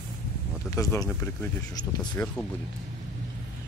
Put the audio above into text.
Вот это же должны прикрыть, еще что-то сверху будет.